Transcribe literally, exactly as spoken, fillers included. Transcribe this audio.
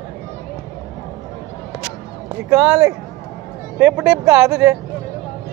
ये कहाँ ले टिप टिप कहाँ है तुझे?